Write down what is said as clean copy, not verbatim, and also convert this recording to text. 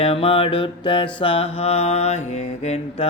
അടുത്ത സഹായകൻ.